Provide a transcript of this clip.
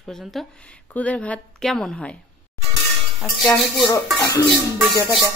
পর্যন্ত খুদের ভাত কেমন হয়। আজকে আমি পুরো ভিডিওটা।